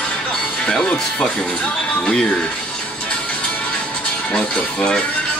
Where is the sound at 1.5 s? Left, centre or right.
Left.